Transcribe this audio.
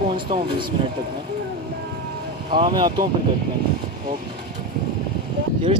पहुँचता हूँ 20 मिनट तक मैं। हाँ, मैं आता हूँ, फिर करते हैं। ओके। Here.